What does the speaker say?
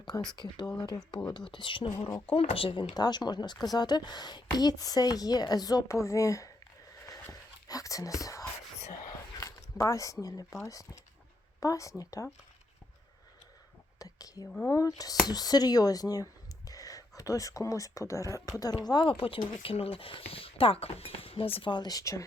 Американських доларів було 2000 року. Вже вінтаж, можна сказати. І це є езопові. Як це називається? Басні, не басні. Басні, так? Такі от серйозні. Хтось комусь подарував, а потім викинули. Так, назвали ще.